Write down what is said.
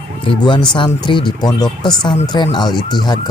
Ribuan santri di Pondok Pesantren Al-Ittihad.